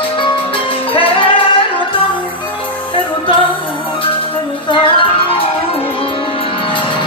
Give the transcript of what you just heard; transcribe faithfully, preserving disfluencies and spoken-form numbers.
Έρωτά μου, έρωτά μου, έρωτά μου.